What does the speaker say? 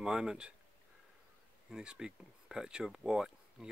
Moment in this big patch of white.